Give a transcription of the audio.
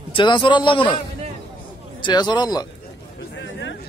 Nechadan so'radilar buni? Nechaga so'radilar?